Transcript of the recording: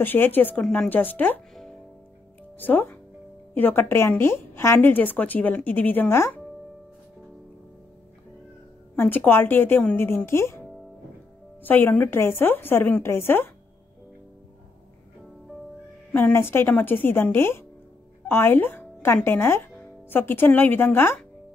Share చేసుకుంటున్నాను just. So ఇది ఒక ట్రే అండి, హ్యాండిల్ చేసుకోవచ్చు ఇది విధంగా. మంచి క్వాలిటీ అయితే ఉంది దీనికి. సో ఈ రెండు trace, serving trace. మన నెక్స్ట్ ఐటమ్ వచ్చేసి ఇదండి, oil container. So కిచెన్లో ఈ విధంగా